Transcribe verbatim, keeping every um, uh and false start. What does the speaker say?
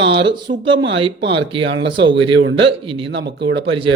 Car സുഖമായി park ചെയ്യാനുള്ള സൗകര്യമുണ്ട്. ഇനി നമുക്കിവിടെ പരിചയം.